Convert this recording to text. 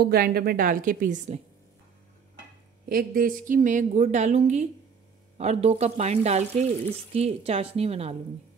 Grinder में डाल के पीस लें। एक देचकी में गुड़ डालूंगी और 2 कप पानी डाल के इसकी चाशनी बना लूँगी।